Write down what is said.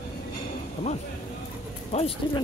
Come on. Why is still